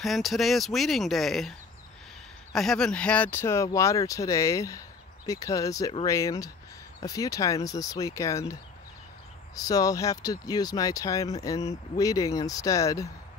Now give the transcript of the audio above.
And today is weeding day. I haven't had to water today because it rained a few times this weekend. So I'll have to use my time in weeding instead.